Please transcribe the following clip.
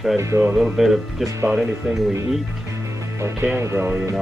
Try to grow a little bit of just about anything we eat or can grow.